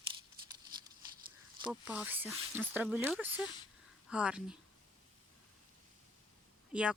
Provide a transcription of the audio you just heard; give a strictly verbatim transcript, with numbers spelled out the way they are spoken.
Попався. Ну, страбілюруси гарні. Я